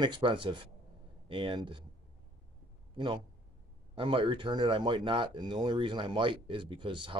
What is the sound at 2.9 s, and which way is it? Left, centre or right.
A man's voice, centre.